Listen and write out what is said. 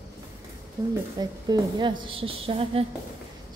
Hnub yuav pais pw thiab sab sab.